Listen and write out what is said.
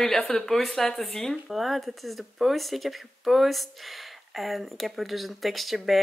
Jullie even de post laten zien. Voilà, dit is de post die ik heb gepost. En ik heb er dus een tekstje bij.